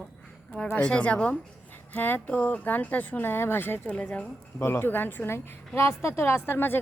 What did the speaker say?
আবার বাসায় যাব। হ্যাঁ, তো গানটা শোনায় বাসায় চলে যাব। একটু গান শোনাই। রাস্তা তো রাস্তার মাঝে।